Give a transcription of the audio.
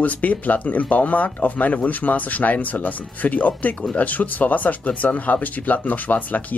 OSB-Platten im Baumarkt auf meine Wunschmaße schneiden zu lassen. Für die Optik und als Schutz vor Wasserspritzern habe ich die Platten noch schwarz lackiert.